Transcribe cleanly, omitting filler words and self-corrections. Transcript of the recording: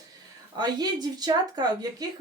А є дівчатка, в яких